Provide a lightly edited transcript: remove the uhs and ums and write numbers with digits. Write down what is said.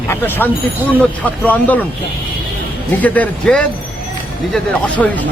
একটা শান্তিপূর্ণ ছাত্র আন্দোলনকে নিজেদের জেদ, নিজেদের অসহিষ্ণু।